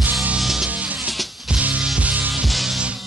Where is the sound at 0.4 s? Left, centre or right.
Centre.